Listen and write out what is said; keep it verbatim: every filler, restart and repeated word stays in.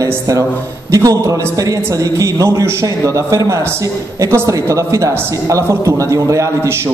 All'estero. Di contro l'esperienza di chi, non riuscendo ad affermarsi, è costretto ad affidarsi alla fortuna di un reality show.